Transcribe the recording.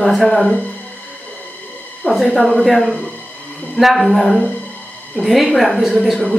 छालाहरू, अझै तपाईँको त्यहाँ नागढुङ्गाहरू, धेरै कुराहरू त्यसको।